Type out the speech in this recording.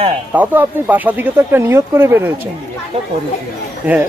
তাও তো আপনি বাসা দিকে তো একটা নিয়ত করে বের হয়েছেন। হ্যাঁ।